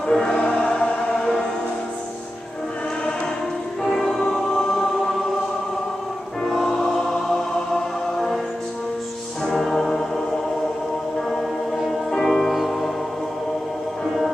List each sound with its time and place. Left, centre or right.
0.1 s music: centre
3.8 s music: centre
6.4 s music: centre
9.4 s music: centre
12.1 s music: centre